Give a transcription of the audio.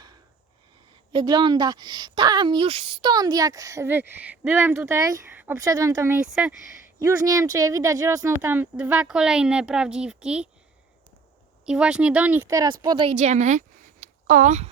Wygląda tam już stąd, jak byłem tutaj, obszedłem to miejsce. Już nie wiem, czy je widać, rosną tam dwa kolejne prawdziwki. I właśnie do nich teraz podejdziemy. O!